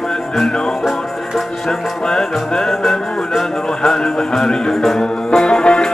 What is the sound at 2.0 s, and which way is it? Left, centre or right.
Music, left.